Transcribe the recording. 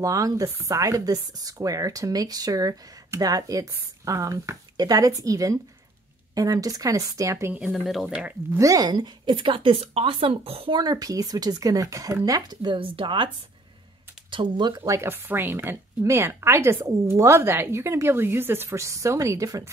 Along the side of this square to make sure that it's even. And I'm just kind of stamping in the middle there. Then it's got this awesome corner piece, which is going to connect those dots to look like a frame. And man, I just love that. You're going to be able to use this for so many different